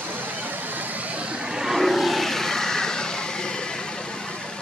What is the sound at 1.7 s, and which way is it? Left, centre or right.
Vehicle, centre.